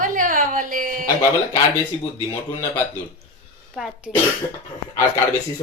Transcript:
বলে বাবালে। আর বাবালে, কার বেশি বুদ্ধি, মোটুর না পাতলুর? পাতলু। আর কার বেশি?